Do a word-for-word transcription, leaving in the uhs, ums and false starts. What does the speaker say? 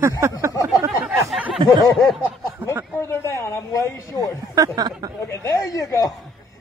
Look further down. I'm way short. Okay, there you go.